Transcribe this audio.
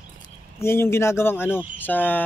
Yan yung ginagawang ano sa